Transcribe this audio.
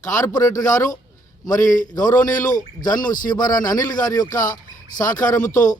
Corporator గారు మరి గౌరవనీయులు జన్ను శివరాణి అనిల్ గారి యొక్క సహకారంతో.